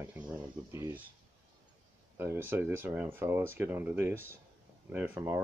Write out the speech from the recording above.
Making really good beers. So if you see this around, fellas, get onto this. They're from